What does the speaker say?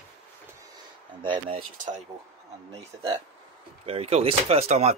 And then there's your table underneath it there. Very cool. This is the first time I've